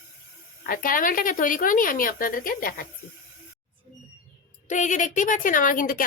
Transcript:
আর ক্যারামেলটাকে তৈরি করে নিয়ে আমি আপনাদেরকে দেখাচ্ছি। তো এই যে দেখতেই পাচ্ছেন আমার কিন্তু।